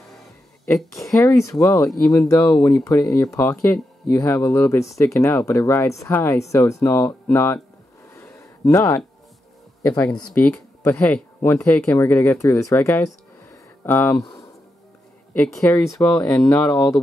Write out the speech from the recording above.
It carries well, even though when you put it in your pocket, you have a little bit sticking out, but it rides high, so it's not, if I can speak. But hey, one take and we're gonna get through this, right guys? It carries well and not all the